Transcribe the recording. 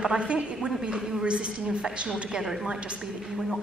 But I think it wouldn't be that you were resisting infection altogether, it might just be that you were not